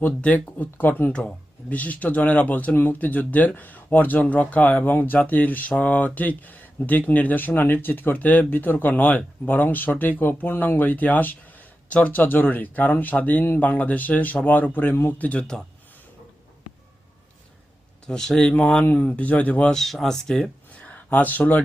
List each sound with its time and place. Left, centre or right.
0.4 s speech: left
1.1 s speech: centre; by 15.1 s left
15.2 s speech: left
18.0 s speech: centre
19.7 s speech: centre
20.8 s a sound: left